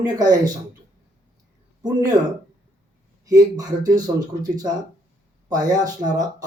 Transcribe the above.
पुण्य काय आहे सांगतो. पुण्य ही एक भारतीय संस्कृतीचा पाया असणारा.